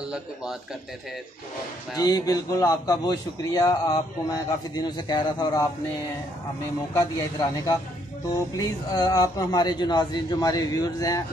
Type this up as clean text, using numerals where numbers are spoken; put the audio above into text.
कोई बात करते थे तो। जी बिल्कुल, आपका बहुत शुक्रिया। आपको मैं काफ़ी दिनों से कह रहा था और आपने हमें मौका दिया इधर आने का। तो प्लीज़ आप हमारे जो नाज़रीन, जो हमारे व्यूअर्स हैं।